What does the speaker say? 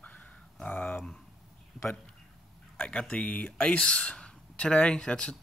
But I got the ice today. That's